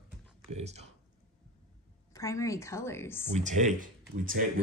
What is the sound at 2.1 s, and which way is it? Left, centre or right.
Speech, centre.